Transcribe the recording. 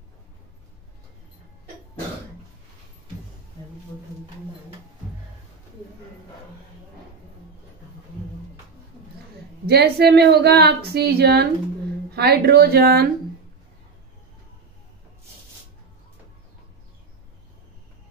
जैसे में होगा ऑक्सीजन, हाइड्रोजन,